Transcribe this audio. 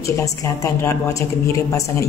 Jelas kelihatan raut wajah gembira pasangan.